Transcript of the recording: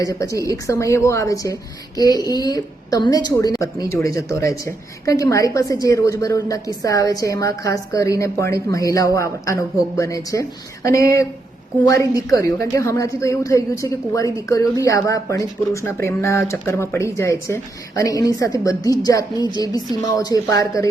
છે. પછી એક સમય એવો આવે છે કે એ તમને છોડીને પત્ની જોડે જતો રહે છે. કારણ કે મારી પાસે જે રોજબરોજના કિસ્સા આવે છે એમાં ખાસ કરીને પરિણીત મહિલાઓ આનો ભોગ બને છે અને કુંવારી દીકરીઓ, કારણ કે હમણાંથી તો એવું થઈ ગયું છે કે કુંવારી દીકરીઓ બી આવા પરિણીત પુરુષના પ્રેમના ચક્કરમાં પડી જાય છે અને એની સાથે બધી જ જાતની જે બી સીમાઓ છે એ પાર કરી.